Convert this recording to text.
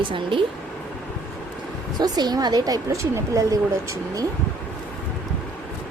అండి. So same అదే టైప్లో చిన్నపిల్లలది కూడా వచ్చింది.